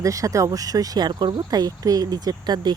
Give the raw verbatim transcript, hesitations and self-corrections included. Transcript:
সাথে অবশ্যই শেয়ার করব, তাই একটু এই নিচেরটা।